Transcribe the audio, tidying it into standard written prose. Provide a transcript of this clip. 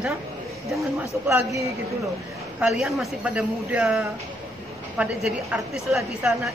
Jangan masuk lagi gitu loh. Kalian masih pada muda, pada jadi artis lah di sana.